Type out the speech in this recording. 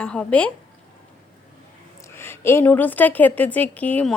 হবে। এই নুডলসটা খেতে যে কি